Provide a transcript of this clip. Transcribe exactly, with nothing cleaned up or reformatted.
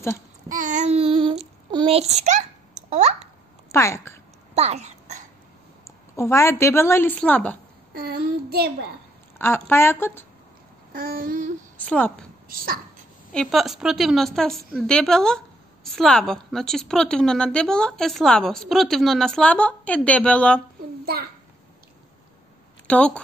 Um, мечка. Ова? Пајак. Пајак. Ова е дебела или слаба? Um, дебела. А пајакот? Um, слаб. Слаб. Е па спротивноста е дебело, слабо. Значи спротивно на дебело е слабо. Спротивно на слабо е дебело. Да. Толку.